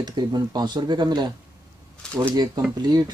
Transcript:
तकरीबन 500 रुपये का मिला है और ये कंप्लीट।